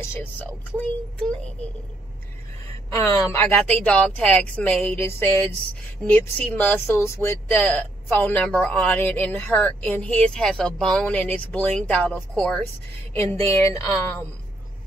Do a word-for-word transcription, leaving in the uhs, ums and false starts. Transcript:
Shit's so clean, clean. Um, I got the dog tags made. It says Nipsey Muscles with the phone number on it, and her and his has a bone and it's blinked out, of course. And then um.